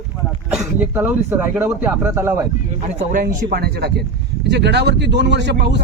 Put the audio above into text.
एक तलाव दिसतं. रायगडावरती 11 तलाव आहेत आणि 84 पाण्याच्या टाक्या आहेत. म्हणजे गडावरती 2 वर्ष पाऊस.